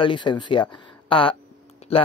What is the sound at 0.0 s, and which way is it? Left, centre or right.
Speech, centre.